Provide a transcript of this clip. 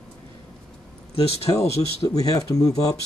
This tells us that we have to move up